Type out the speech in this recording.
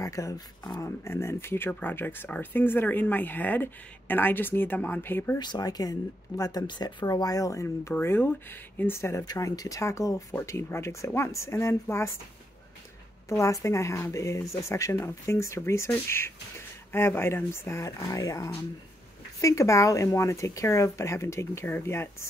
Of, and then future projects are things that are in my head and I just need them on paper so I can let them sit for a while and brew instead of trying to tackle 14 projects at once. And then the last thing I have is a section of things to research. I have items that I think about and want to take care of but haven't taken care of yet.